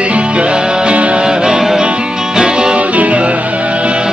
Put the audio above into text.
Ika.